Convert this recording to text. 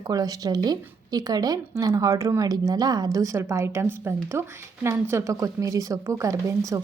ಅಷ್ಟರಲ್ಲಿ ಈ ಕಡೆ ನಾನು ಆರ್ಡ್ರು ಮಾಡಿದ್ನಲ್ಲ, ಅದು ಸ್ವಲ್ಪ ಐಟಮ್ಸ್ ಬಂತು. ನಾನು ಸ್ವಲ್ಪ ಕೊತ್ತಂಬರಿ ಸೊಪ್ಪು, ಕರ್ಬೇವಿನ ಸೊಪ್ಪು.